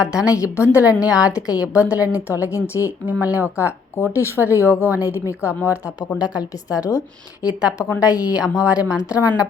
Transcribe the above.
ధన ఇబ్బందులన్నీ, ఆర్థిక ఇబ్బందులన్నీ తొలగించి మిమ్మల్ని ఒక కోటీశ్వర యోగం అనేది మీకు అమ్మవారు తప్పకుండా కల్పిస్తారు. ఇది తప్పకుండా ఈ అమ్మవారి మంత్రం అన్న.